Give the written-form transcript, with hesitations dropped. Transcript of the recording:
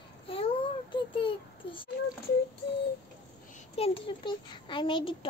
Hello, cutie. Hello, cutie. 20 rupees. I made it.